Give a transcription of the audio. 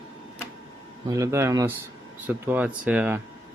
Виглядає у нас ситуація.